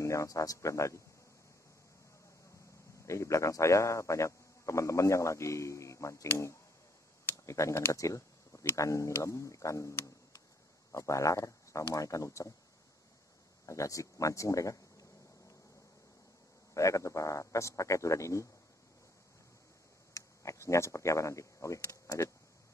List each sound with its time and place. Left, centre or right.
0.0 s a man's voice: left
3.1 s a man's voice: left
13.7 s speech: left
16.7 s a man's voice: left
20.2 s speech: left